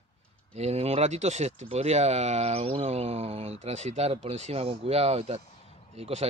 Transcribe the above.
En un ratito se podría uno transitar por encima con cuidado y tal. Y cosa.